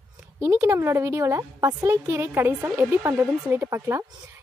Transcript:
இன்றைக்கி நம்மளோட வீடியோவில் பசலைக்கீரை கடைசல் எப்படி பண்ணுறதுன்னு சொல்லிட்டு பார்க்கலாம்.